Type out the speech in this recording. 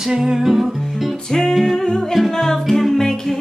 Two in love can make it.